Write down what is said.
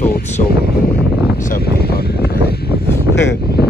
Sold silver coin, 1700s, right?